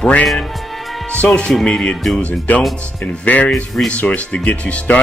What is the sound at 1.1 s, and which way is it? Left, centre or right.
Speech, centre.